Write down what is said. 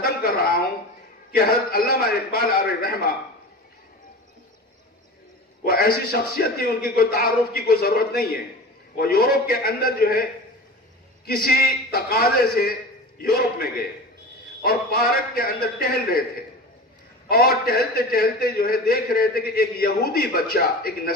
खत्म कर रहा हूं कि हज़रत अल्लामा इकबाल अलैहि रहमा वो ऐसी शख्सियत थी, उनकी कोई तारुफ की कोई जरूरत नहीं है। वो यूरोप के अंदर जो है किसी तकाजे से यूरोप में गए और पार्क के अंदर टहल रहे थे और टहलते टहलते जो है देख रहे थे कि एक यहूदी बच्चा, एक।